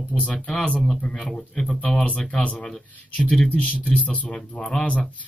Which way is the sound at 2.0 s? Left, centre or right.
Left.